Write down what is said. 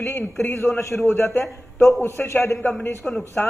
Increase होना शुरू हो जाते हैं, तो उससे शायद इन कंपनीज को नुकसान।